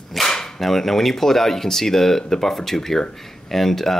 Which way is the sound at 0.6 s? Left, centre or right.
Centre.